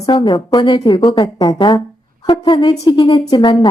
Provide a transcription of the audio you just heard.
몇 번을 들고 갔다가 허탕을 치긴 했지만.